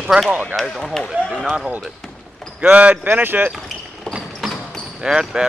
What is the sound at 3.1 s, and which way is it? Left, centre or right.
Speech, right.